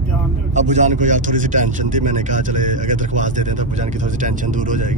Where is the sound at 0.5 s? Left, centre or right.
Right.